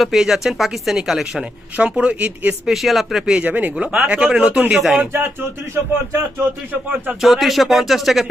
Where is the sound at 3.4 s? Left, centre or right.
Right.